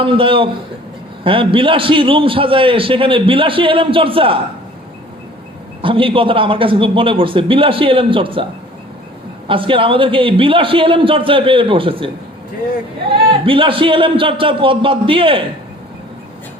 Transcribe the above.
আরামদায়ক, হ্যাঁ, বিলাসী রুম সাজায় সেখানে বিলাসী এলেম চর্চা। আমি এই কথাটা আমার কাছে খুব মনে পড়ছে, বিলাসী এলেম চর্চা। আজকের আমাদেরকে এই বিলাসী এলেম চর্চায় পেয়ে বসেছে। বিলাসী এলেম চর্চার পথ বাদ দিয়ে।